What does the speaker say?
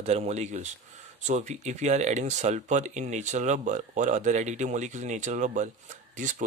Other molecules. So if we are adding sulfur in natural rubber or other additive molecules in natural rubber, this